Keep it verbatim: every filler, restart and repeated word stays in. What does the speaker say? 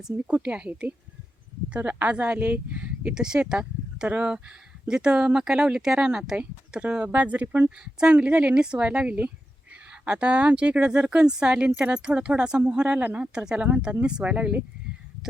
मी कुठे आहे ते. तर आज आले इथं शेतात. तर जिथं मका लावली त्या रानात आहे. तर बाजरी पण चांगली झाली, निसवायला लागली. आता आमच्या इकडं जर कणसं आली आणि त्याला थोडा थोडासा मोहर आला ना, तर त्याला म्हणतात निसवायला लागली.